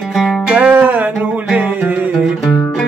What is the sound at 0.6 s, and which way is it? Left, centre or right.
Music, right.